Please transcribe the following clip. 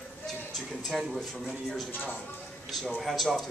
To contend with for many years to come. So hats off to